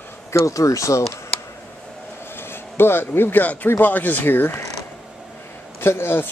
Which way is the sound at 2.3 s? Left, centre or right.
Left.